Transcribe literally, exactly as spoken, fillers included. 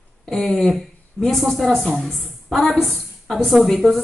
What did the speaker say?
É, minhas considerações. Para absorver todas